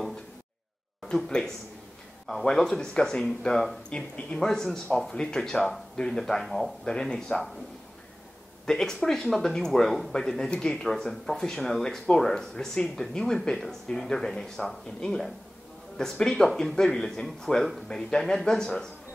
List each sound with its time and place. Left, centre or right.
1.1 s speech: centre
8.6 s speech: centre